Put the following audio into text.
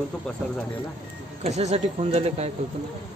तो पसार झालेला आहे. कशासाठी खून झाले, काय कल्पना?